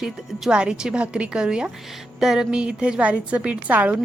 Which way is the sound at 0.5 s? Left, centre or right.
Centre.